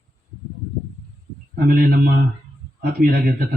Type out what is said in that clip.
ಆಮೇಲೆ ನಮ್ಮ ಆತ್ಮೀಯರಾಗಿರ್ತಕ್ಕಂಥ.